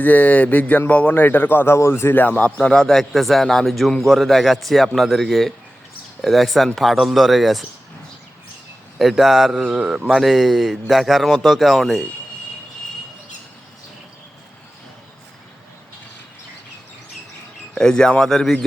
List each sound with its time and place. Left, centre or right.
0.0 s speech: left
1.7 s speech: left; by 2.7 s centre
2.7 s a man's voice: centre
9.0 s a man's voice: centre
17.7 s a man's voice: centre